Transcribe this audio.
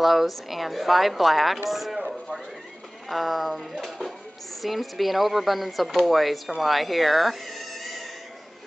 Yellows and 5 blacks. Seems to be an overabundance of boys from what I hear.